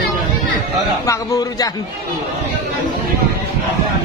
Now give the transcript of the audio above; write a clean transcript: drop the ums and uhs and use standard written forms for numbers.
Ma' keburu, Can.